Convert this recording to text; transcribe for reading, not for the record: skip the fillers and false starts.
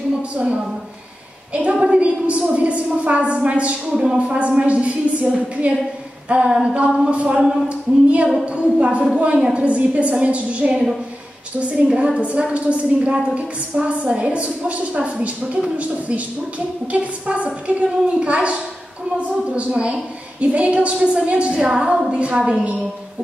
Uma pessoa nova. Então, a partir daí começou a vir assim uma fase mais escura, uma fase mais difícil de querer, de alguma forma, medo, culpa, vergonha, trazia pensamentos do género: estou a ser ingrata, será que eu estou a ser ingrata? O que é que se passa? Era suposto eu estar feliz, porquê que eu não estou feliz? Porquê? O que é que se passa? Porquê que eu não me encaixo como as outras, não é? E vem aqueles pensamentos de há algo de errado em mim.